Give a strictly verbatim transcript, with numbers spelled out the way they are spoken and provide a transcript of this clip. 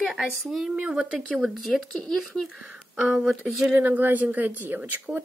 А с ними вот такие вот детки ихние. А, вот зеленоглазенькая девочка вот.